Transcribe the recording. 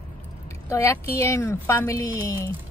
Estoy aquí en Family.